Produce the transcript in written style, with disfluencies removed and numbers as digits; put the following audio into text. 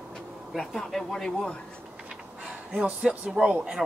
But I found out where they was. They on Simpson Road at a